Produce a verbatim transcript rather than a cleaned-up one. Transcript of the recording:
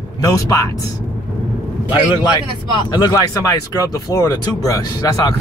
No spots. Like, it looked like a spot. It looked like somebody scrubbed the floor with a toothbrush. That's how.